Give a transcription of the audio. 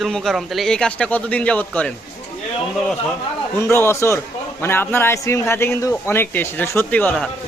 মোকাররম, তাহলে এই কাজটা কতদিন যাবত করেন? 15 বছর। 15 বছর। মানে আপনার আইসক্রিম খাইতে কিন্তু অনেক টেস্ট, এটা সত্যি কথা।